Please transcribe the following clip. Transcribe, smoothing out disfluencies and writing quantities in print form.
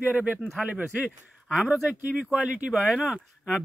दिएर बेच्न थालेपछि हाम्रो चाहिँ किवी क्वालिटी भएन।